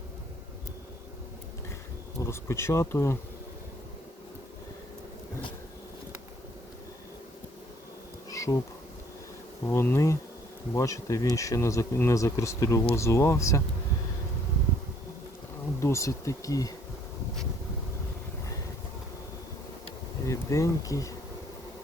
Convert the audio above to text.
Розпечатую. Щоб вони, бачите, він ще не закристалізувався. Досить такий ріденький.